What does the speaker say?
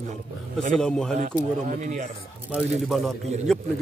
Asalaamaaleykum wa rahmatulah. Maa ngi leen di baalu àq yéen ñëpp nag.